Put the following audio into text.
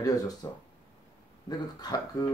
가려졌어. 근데 그